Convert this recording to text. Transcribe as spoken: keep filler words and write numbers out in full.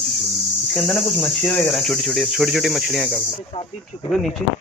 इसके अंदर ना कुछ मच्छियाँ वगैरह हैं, छोटी छोटी छोटी छोटी मछलियाँ हैं काफ़ी। देखो नीचे।